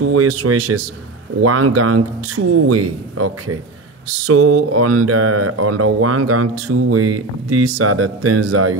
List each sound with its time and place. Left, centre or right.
0.0 s speech: right